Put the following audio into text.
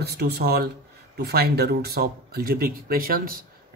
To solve, to find the roots of algebraic equations.